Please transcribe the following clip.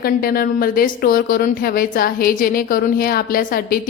कंटेनरमध्ये स्टोअर करून ठेवायचं आहे, जेणेकरून हे आपल्यासाठी.